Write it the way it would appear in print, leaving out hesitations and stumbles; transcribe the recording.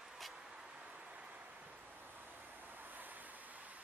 (no speech)